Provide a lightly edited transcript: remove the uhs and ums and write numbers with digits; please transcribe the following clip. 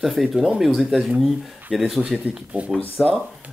À fait étonnant, mais aux États-Unis, il y a des sociétés qui proposent ça.